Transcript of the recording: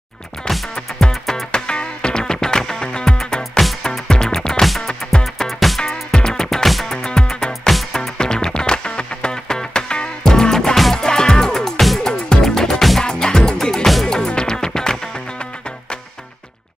(no speech)